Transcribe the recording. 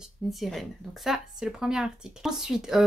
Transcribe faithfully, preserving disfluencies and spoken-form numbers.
une sirène. Donc ça, c'est le premier article. Ensuite, euh,